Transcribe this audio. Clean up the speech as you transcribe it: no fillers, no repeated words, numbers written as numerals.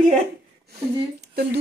है। जी। तुम।